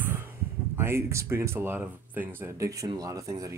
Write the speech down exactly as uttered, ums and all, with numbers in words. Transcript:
I experienced a lot of things, addiction, a lot of things that